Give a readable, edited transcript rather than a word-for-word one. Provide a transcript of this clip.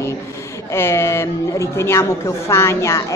Riteniamo che Offagna